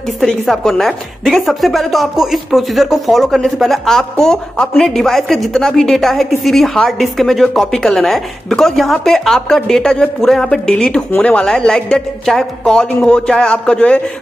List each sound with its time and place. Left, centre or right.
0.2 s a woman's voice: centre
11.1 s speech: left
11.3 s speech: centre
12.8 s speech: left
13.3 s speech: centre
13.7 s speech: left